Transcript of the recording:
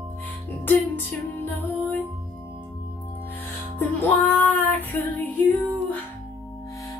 Didn't you know it? Why could you?